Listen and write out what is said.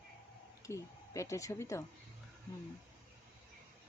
কি পেটের ছবি তো? হুম।